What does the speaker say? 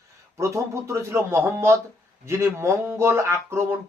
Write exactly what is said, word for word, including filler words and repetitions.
প্রথম পুত্র ছিল মোহাম্মদ, যিনি মঙ্গল আক্রমণ।